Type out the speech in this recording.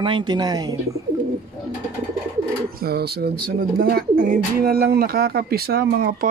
99. So, sunod-sunod na nga. Ang hindi na lang nakakapisa mga.